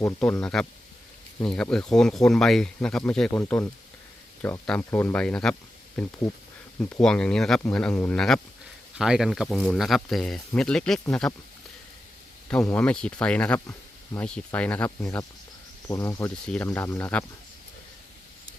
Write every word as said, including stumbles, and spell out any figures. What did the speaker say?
คนต้นนะครับ นี่ครับเออโคนโคนใบนะครับ ไม่ใช่โคนต้น จะออกตามโคลนใบนะครับ เป็นภูเป็นพวงอย่างนี้นะครับ เหมือนองุ่นนะครับ คล้ายกันกับองุ่นนะครับ แต่เม็ดเล็ก ๆ นะครับ เท่าหัวไม่ขีดไฟนะครับ ไม้ขีดไฟนะครับนี่ครับ ผลของเขาจะสีดำๆนะครับ